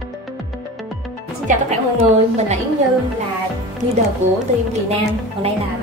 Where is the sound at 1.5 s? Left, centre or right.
Right.